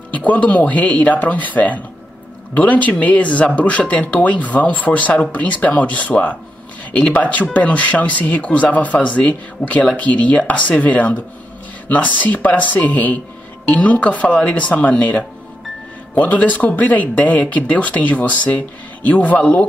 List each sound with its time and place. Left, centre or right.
0.1 s speech: left